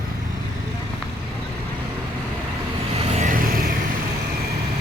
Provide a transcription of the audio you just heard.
(no speech)